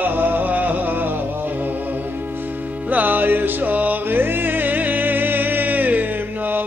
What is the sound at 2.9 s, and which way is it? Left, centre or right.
Music, right.